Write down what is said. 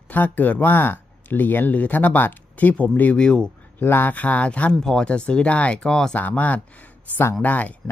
ถ้าเกิดว่าเหรียญหรือธนบัตรที่ผมรีวิวราคาท่านพอจะซื้อได้ก็สามารถสั่งได้